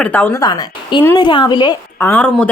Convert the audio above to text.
പ്പെടുത്താവുന്നതാണ്. ഇന്ന് രാവിലെ 6 മുതൽ.